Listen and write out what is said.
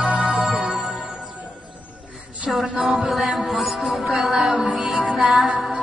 Чорнобилем постукала у вікна.